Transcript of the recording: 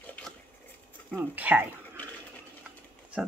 Okay, so